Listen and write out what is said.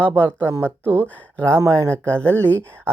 ಮಹಾಭಾರತ ಮತ್ತು ರಾಮಾಯಣ ಕಾಲದಲ್ಲಿ.